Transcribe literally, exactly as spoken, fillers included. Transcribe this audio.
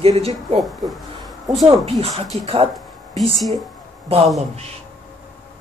Gelecek yoktur. O zaman bir hakikat bizi bağlamış.